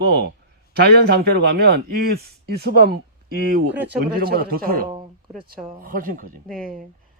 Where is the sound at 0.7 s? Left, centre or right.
Right.